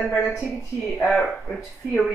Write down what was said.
Relativity theory.